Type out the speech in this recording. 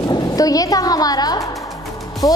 तो ये था हमारा।